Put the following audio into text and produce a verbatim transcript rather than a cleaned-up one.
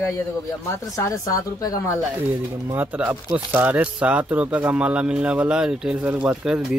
ये देखो भैया मात्र साढ़े सात रुपए का माला है। ये देखिए मात्र आपको साढ़े सात रुपए का माला मिलने वाला है। रिटेल सेल की बात करें तो।